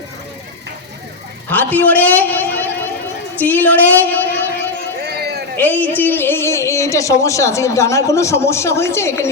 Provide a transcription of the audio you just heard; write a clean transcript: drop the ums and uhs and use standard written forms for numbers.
হাতি ওড়ে, চিল ওড়ে। এই চিল, এইটা সমস্যা আছে, ডানার কোনো সমস্যা হয়েছে একে?